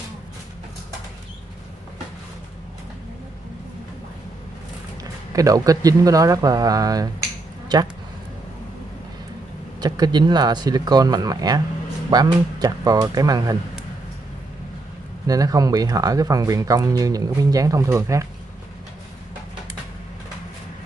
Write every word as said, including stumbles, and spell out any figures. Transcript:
Cái độ kết dính của nó rất là chắc. Chất kết dính là silicone mạnh mẽ, bám chặt vào cái màn hình nên nó không bị hở cái phần viền cong như những cái miếng dán thông thường khác.